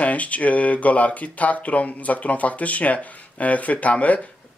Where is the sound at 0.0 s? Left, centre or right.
Left.